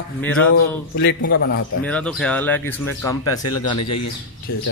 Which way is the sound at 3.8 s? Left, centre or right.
Left.